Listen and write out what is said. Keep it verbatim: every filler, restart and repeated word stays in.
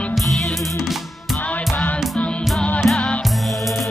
ទានឲ្យបានសុំដរាប។